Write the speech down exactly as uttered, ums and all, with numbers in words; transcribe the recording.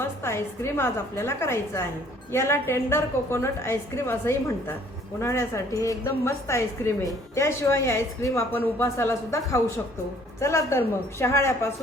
मस्त आईस्क्रीम आज आपल्याला करायचं आहे. याला tender coconut ice cream असंही म्हणतात. उन्हाळ्यासाठी हे एकदम मस्त आईस्क्रीम आहे. त्याशिवाय हे आईस्क्रीम आपण उपासाला सुद्धा खाऊ शकतो. चला तर मग शहाळ्यापासून.